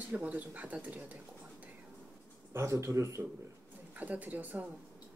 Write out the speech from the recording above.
먼저 좀 받아들여야 될 것 같아요. 받아들였어, 그래요. 네, 받아들여서.